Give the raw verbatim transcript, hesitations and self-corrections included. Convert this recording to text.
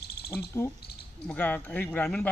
परंतु गा- काही ग्रामीण.